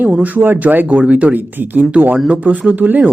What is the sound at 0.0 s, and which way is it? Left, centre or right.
Speech, right.